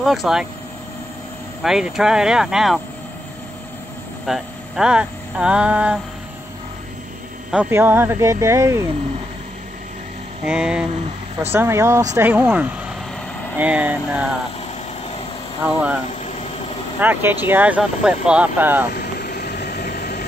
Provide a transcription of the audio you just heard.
Looks like. Ready to try it out now. But hope y'all have a good day, and for some of y'all, stay warm. And I'll catch you guys on the flip-flop.